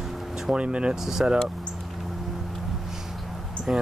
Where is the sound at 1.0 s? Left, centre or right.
Centre.